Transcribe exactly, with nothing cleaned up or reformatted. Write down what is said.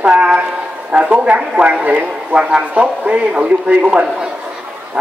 Ta à, cố gắng hoàn thiện, hoàn thành tốt cái nội dung thi của mình.